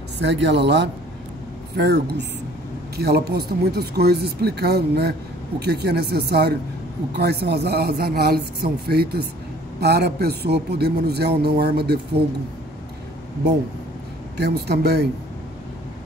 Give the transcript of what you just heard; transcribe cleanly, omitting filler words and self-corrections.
Segue ela lá, Fergus, que ela posta muitas coisas explicando, né, o que que é necessário, quais são as análises que são feitas para a pessoa poder manusear ou não arma de fogo. Bom, temos também